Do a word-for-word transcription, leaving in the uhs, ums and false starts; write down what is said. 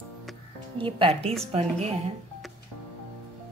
ये पैटीज़ बन गए हैं।